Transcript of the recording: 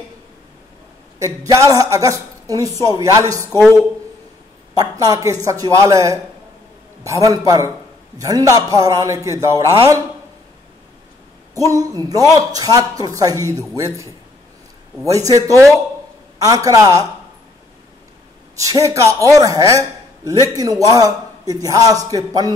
11 अगस्त 1942 को पटना के सचिवालय भवन पर झंडा फहराने के दौरान कुल 9 छात्र शहीद हुए थे। वैसे तो आंकड़ा 6 का और है, लेकिन वह इतिहास के पन्नों।